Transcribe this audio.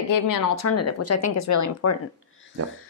It gave me an alternative, which I think is really important. Yeah.